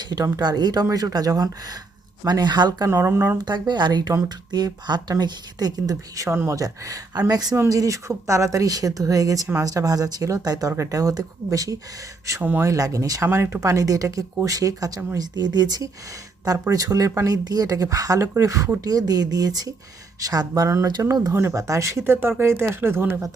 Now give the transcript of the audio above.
সেই টমেটো। আর এই টমেটোটা যখন মানে হালকা নরম নরম থাকবে, আর এই টমেটো দিয়ে ভাতটা মেখে খেতে কিন্তু ভীষণ মজার। আর ম্যাক্সিমাম জিনিস খুব তাড়াতাড়ি সেদ্ধ হয়ে গেছে, মাছটা ভাজা ছিল তাই তরকারিটা হতে খুব বেশি সময় লাগেনি। সামান্য একটু পানি দিয়ে এটাকে কষিয়ে কাঁচামরিচ দিয়ে দিয়েছি, তারপরে ঝোলের পানি দিয়ে এটাকে ভালো করে ফুটিয়ে দিয়ে দিয়েছি স্বাদ বাড়ানোর জন্য ধনে পাতা। আর শীতের তরকারিতে আসলে ধনে পাতা।